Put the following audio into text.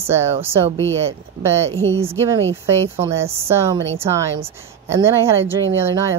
So be it. But he's given me faithfulness so many times. And then I had a dream the other night.